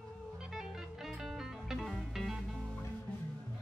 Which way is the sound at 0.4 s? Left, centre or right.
Centre.